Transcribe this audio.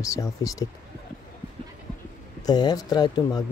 Selfie stick. They have tried to mug.